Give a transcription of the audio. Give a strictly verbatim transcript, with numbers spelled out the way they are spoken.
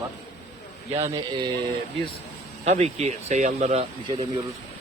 Var. Yani e, biz tabii ki seyyarlara bir şey demiyoruz.